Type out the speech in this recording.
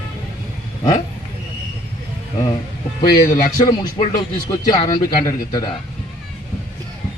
ఆ? 35 లక్షలు మున్సిపల్ డబ్బు తీసుకొచ్చి ఆర్అండ్బి కాంట్రాక్ట్కి ఇస్తాడా?